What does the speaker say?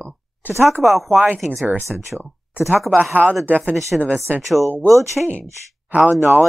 To talk about why things are essential, to talk about how the definition of essential will change, how knowledge